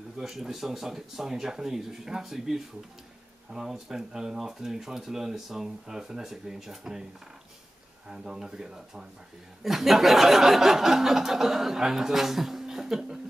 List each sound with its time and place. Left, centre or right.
0.2 s speech: centre
8.1 s speech: centre